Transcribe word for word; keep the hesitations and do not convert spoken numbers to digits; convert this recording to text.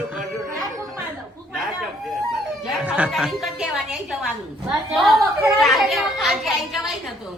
જે ખાવું ત્યારે કરી દેવાની, આઈ જવાનું. બહુ વખણાય છે. આજે આજે આઈ જવાય ને તો.